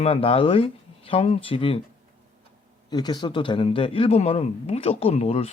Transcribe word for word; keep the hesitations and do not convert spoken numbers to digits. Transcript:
나의 형 집이 이렇게 써도 되는데 일본말은 무조건 の를.